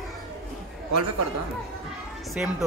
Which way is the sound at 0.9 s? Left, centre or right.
Right.